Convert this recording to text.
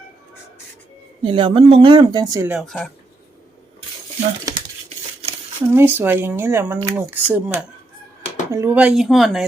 นี่แหล้วมันบ่งามจังซี่แล้วค่ะ นะ มันไม่สวยอย่างนี้แหละมันหมึกซึมอ่ะ ไม่รู้ว่ายี่ห้อไหน